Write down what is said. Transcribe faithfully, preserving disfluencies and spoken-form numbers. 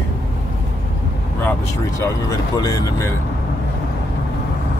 Robin Street, y'all. We ready to pull in in a minute.